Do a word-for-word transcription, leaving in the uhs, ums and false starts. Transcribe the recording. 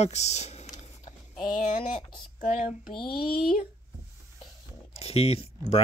And it's gonna be Keith Brown.